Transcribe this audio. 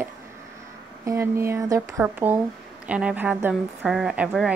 And yeah, they're purple, and I've had them forever.